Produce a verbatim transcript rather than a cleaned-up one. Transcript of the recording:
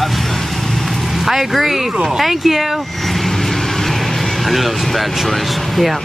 I agree. Brutal. Thank you. I knew that was a bad choice. Yeah.